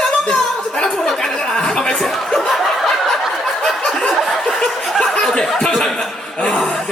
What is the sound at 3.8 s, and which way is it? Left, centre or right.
Snicker, centre.